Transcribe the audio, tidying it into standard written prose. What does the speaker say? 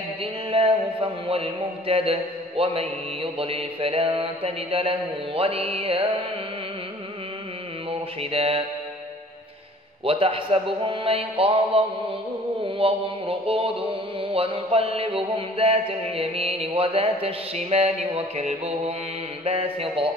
يهد الله فهو المهتد ومن يضلل فلن تجد له وليا مرشدا. وتحسبهم أيقاظا وهم رقود ونقلبهم ذات اليمين وذات الشمال وكلبهم باسط.